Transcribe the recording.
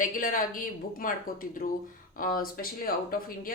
Regular ಆಗಿ book ಮಾಡ್ಕೋತಿದ್ರು, specially out of India.